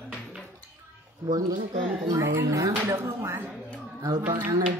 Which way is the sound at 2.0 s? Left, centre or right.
Right.